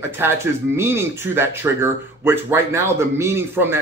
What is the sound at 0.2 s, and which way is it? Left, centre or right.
Speech, centre.